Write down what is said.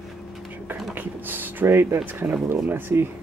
Try to kind of keep it straight. That's kind of a little messy.